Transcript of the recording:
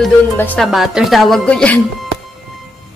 Dun, basta butter tawag ko yan.